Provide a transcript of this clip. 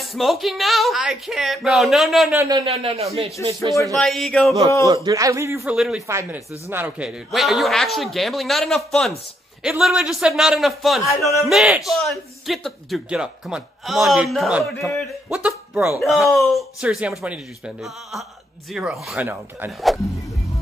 Smoking now? I can't, bro. No, no, no, no, no, no, no, no, Mitch, Mitch, Mitch, Mitch, my ego, bro. Look, dude, I leave you for literally 5 minutes. This is not okay, dude. Wait, are you actually gambling? Not enough funds. It literally just said not enough funds. I don't have enough funds. Get the dude, get up. Come on. Come on, dude. No, come on. Dude. Come on. What the bro? No. Seriously, how much money did you spend, dude? Zero. I know. I know.